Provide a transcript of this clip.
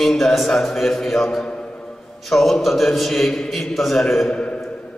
Mind elszánt férfiak. S ha ott a többség, itt az erő.